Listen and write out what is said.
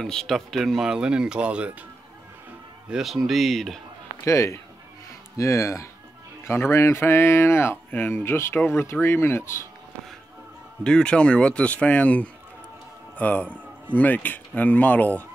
And stuffed in my linen closet. Yes, indeed. Okay. Yeah. Contraband fan out in just over 3 minutes. Do tell me what this fan make and model.